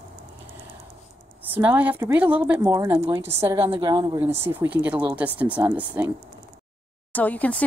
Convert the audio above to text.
So now I have to read a little bit more, and I'm going to set it on the ground, and we're going to see if we can get a little distance on this thing. So you can see